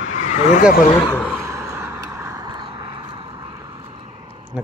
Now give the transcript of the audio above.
இருக்கா பாரு, ஊருக்கு.